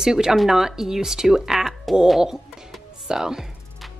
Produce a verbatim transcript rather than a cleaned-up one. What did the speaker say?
Suit, which I'm not used to at all. So.